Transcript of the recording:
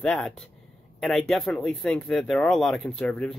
That. And I definitely think that there are a lot of conservatives.